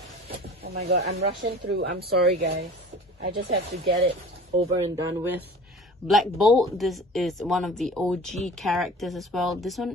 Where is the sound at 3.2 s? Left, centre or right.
Right.